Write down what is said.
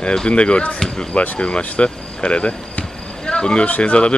Dün de gördük sizi başka bir maçta, kalede. Bugün görüşlerinizi alabilir.